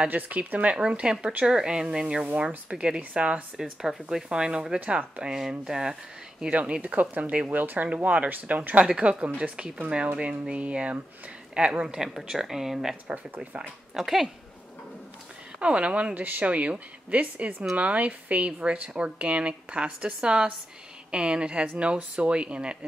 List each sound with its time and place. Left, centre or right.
0.1 s speech: right; by 4.7 s centre
4.7 s speech: right; by 5.9 s centre
6.5 s speech: right
8.8 s speech: centre
13.4 s speech: right
13.9 s speech: centre
15.6 s speech: right
16.2 s speech: right